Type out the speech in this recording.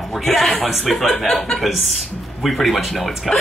We're catching up on sleep right now because we pretty much know what's coming.